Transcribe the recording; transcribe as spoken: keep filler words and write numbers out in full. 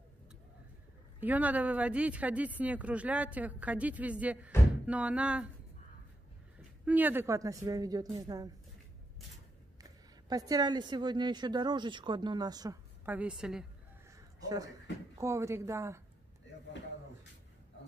Ее надо выводить, ходить с ней, кружлять, ходить везде. Но она неадекватно себя ведет, не знаю. Постирали сегодня еще дорожечку одну нашу, повесили. Сейчас коврик, да. Я показывал.